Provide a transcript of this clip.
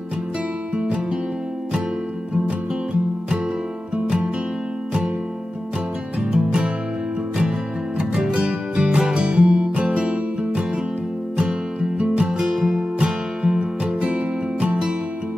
(no speech)